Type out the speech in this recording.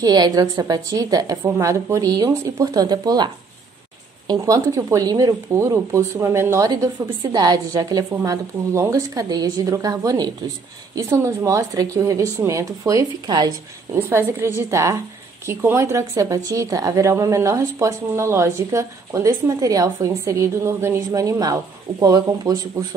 Que a hidroxiapatita é formado por íons e, portanto, é polar. Enquanto que o polímero puro possui uma menor hidrofobicidade, já que ele é formado por longas cadeias de hidrocarbonetos. Isso nos mostra que o revestimento foi eficaz e nos faz acreditar que com a hidroxiapatita haverá uma menor resposta imunológica quando esse material for inserido no organismo animal, o qual é composto por